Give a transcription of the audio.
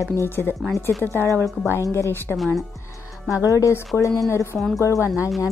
അഭിനയിച്ചത്. മണിച്ചിത്രത്താഴ് അവൾക്ക് ഭയങ്കര ഇഷ്ടമാണ്. മകളുടെ സ്കൂളിൽ നിന്ന് ഒരു ഫോൺ കോൾ വന്നാൽ ഞാൻ